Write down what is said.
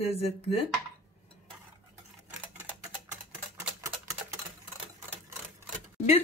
Lezzetli. Bir